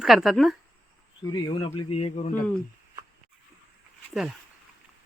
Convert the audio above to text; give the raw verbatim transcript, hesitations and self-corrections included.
करतात ना. सुरी घेऊन आपली ती हे करून टाकते. चला.